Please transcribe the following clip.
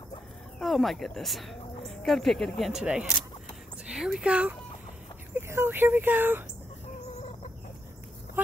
Oh my goodness. Got to pick it again today. So here we go. Here we go. Here we go.